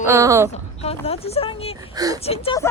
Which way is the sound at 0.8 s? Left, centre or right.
Centre.